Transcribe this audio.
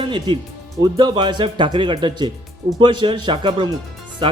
येथील उद्धव बाळासाहेब ठाकरे गटाचे उपशहर शाखा प्रमुख.